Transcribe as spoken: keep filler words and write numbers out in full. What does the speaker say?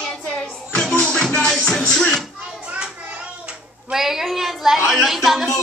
Dancers. Move it nice and sweet. Where are your hands? Let your knees on the floor.